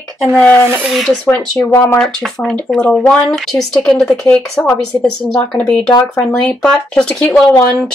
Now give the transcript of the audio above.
And then we just went to Walmart to find a little one to stick into the cake. So obviously this is not going to be dog friendly, but just a cute little one.